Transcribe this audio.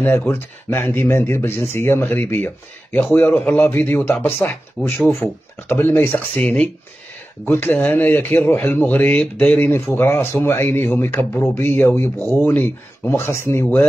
أنا قلت ما عندي ما ندير بالجنسيه مغربية. يا خويا روحوا la vidéo تاع بصح وشوفوا قبل ما يسقسيني. قلت له انايا كي نروح المغرب دايريني فوق راسهم وعينيهم، يكبروا بيا ويبغوني وما خصني.